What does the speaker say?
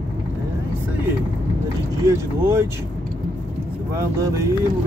É isso aí. É de dia, de noite. Você vai andando aí,